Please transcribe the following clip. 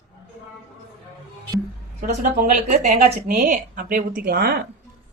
சுட சுட பொங்கலுக்கு தேங்காய் சட்னி அப்படியே ஊற்றிக்கலாம்.